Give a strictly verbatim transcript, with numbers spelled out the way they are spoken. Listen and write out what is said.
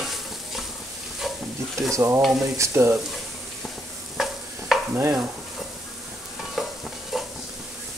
Get this all mixed up. Now,